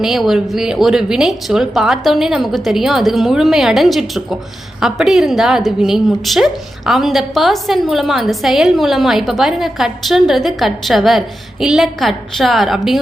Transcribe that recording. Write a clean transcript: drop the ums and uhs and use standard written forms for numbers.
ஒரு வினைச்சொல் பார்த்தோன்னே நமக்கு தெரியும் அது முழுமை அடைஞ்சிட்ருக்கும். அப்படி இருந்தால் அது வினைமுற்று. அந்த பர்சன் மூலமாக, அந்த செயல் மூலமாக. இப்போ பாருங்கள், கற்றுன்றது கற்றவர், இல்லை கற்றார் அப்படின்னு.